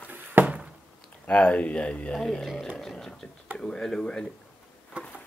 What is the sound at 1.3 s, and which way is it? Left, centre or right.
Speech, left.